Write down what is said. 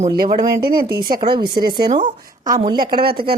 ముళ్ళు ఇవ్వడం ఏంటి, నేను తీసి ఎక్కడో విసిరేసాను, ఆ ముళ్ళు ఎక్కడ వెతకాను.